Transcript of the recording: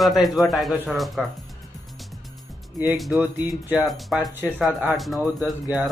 था इस बार टाइगर श्रॉफ का। 1 2 3 4 5 6 7 8 9 10 11।